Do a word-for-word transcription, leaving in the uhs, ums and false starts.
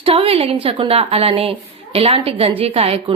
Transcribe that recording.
Stove వెలిగించకుండా అలానే ఎలాంటి గంజి కాయకుండా.